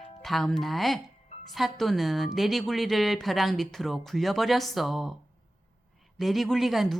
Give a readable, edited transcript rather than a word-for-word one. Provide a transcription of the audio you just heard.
다음 날 사또는 내리굴리를 벼랑 밑으로 굴려버렸어. 내리굴리가.